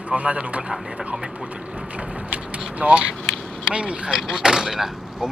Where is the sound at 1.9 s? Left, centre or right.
Right.